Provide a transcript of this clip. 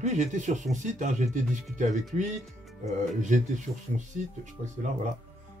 Lui, j'étais sur son site, hein, j'ai été discuter avec lui, j'ai été sur son site, je crois que c'est là, voilà.